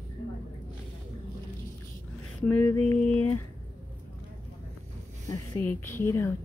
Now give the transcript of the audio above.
Smoothie. Let's see, keto.